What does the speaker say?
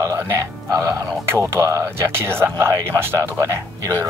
ね、京都はじゃあ木瀬さんが入りましたとかね、いろいろ。